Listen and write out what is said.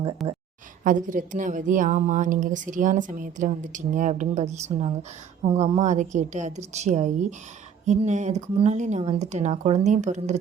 அதுக்கு ரத்னாவதி, ஆமாம், நீங்கள் சரியான சமயத்தில் வந்துட்டீங்க அப்படின்னு பதில் சொன்னாங்க. அவங்க அம்மா அதை கேட்டு அதிர்ச்சியாகி, என்ன அதுக்கு முன்னாலே நான் வந்துட்டேனா, குழந்தையும் பிறந்துருச்சா?